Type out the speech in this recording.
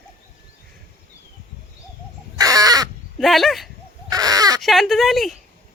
झालं, शांत झाली.